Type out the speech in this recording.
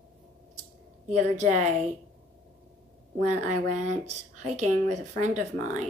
The other day, when I went hiking with a friend of mine,